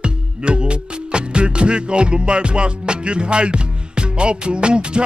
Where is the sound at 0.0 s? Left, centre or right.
Right.